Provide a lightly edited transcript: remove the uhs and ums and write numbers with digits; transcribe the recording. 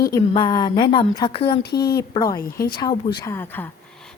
อิ่มมาแนะนำพระเครื่องที่ปล่อยให้เช่าบูชาค่ะ